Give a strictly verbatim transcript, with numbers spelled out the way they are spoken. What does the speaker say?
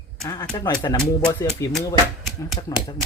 อ่ะอ่ะสักหน่อยสนะหมูบ่เสือฝีมือไว้อ่ะสักหน่อยสักหน่อย